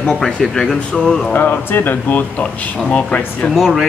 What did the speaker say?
More pricier, Dragon Soul or? I would say the Gold Torch, more pricier. So more rare.